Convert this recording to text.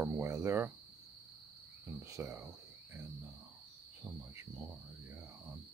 Weather in the south, and so much more. Yeah, I'm